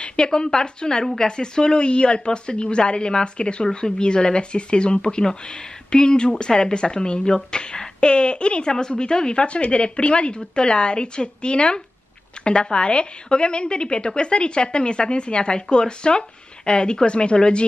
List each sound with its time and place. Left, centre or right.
0.0 s a woman's voice: left
12.4 s a sound: left
12.7 s a woman's voice: left